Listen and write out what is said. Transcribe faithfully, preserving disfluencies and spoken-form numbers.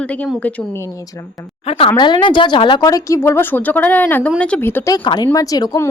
তুলতে গিয়ে মুখে চুন নিয়ে নিয়েছিলাম। আর কামড়ালে না যা জ্বালা করে কি বলবো, সহ্য করা যায় না, একদম মনে হচ্ছে ভেতর থেকে কারেন্ট মারছে এরকম।